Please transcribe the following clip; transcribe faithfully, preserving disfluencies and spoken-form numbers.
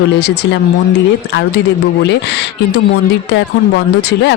চলে এসেছিলাম মন্দিরে আরতি দেখবো বলে, কিন্তু মন্দিরটা এখন বন্ধ ছিল।